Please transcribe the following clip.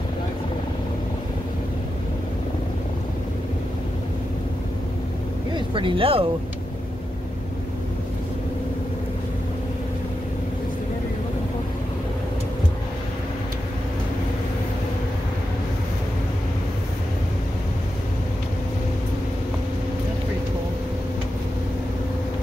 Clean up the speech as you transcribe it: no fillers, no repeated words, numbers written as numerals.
He was pretty low. Is this the river you're looking for? That's pretty cool.